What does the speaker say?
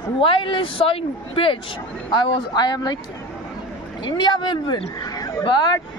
While sawing pitch, I am like, India will win, but.